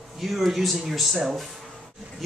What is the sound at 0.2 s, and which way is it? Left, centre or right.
Speech, centre.